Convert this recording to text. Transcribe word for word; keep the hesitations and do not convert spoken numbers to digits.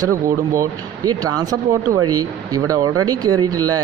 കൂടുമ്പോൾ ഈ ട്രാൻസ്പോർട്ട് വഴി ഇവിടെ ഓൾറെഡി കയറിയിട്ടുള്ള.